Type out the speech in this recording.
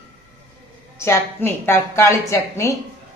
ചട്നി, തക്കാളി ചട്നി.